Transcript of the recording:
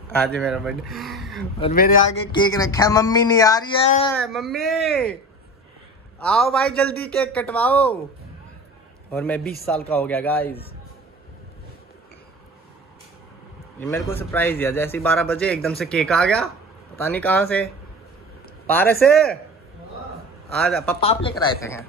आज है मेरा बर्थडे और मेरे आगे केक रखा है, मम्मी नहीं आ रही है। मम्मी आओ भाई जल्दी केक कटवाओ। और मैं 20 साल का हो गया गाइस। ये मेरे को सरप्राइज दिया, जैसे ही 12 बजे एकदम से केक आ गया, पता नहीं कहाँ से। पारस से आज पापा आप लेकर आए थे क्या?